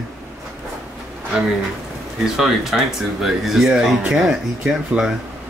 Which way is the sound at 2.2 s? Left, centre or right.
Centre.